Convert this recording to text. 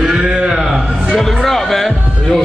Yeah. Billy, what up, man? Yo,